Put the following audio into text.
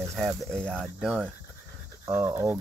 Have the AI done. Old